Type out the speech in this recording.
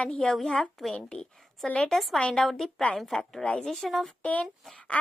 And here we have 20. So let us find out the prime factorization of 10.